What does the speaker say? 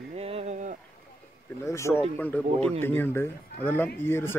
പിന്നെ ഒരു ഷോപ്പുണ്ട്, ബോട്ടിംഗ് ഉണ്ട്. അതെല്ലാം ഈ ഒരു.